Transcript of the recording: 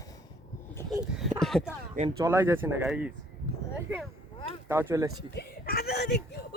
এখন চলাই যাচ্ছে না গাইস, তাও চলে এসেছি।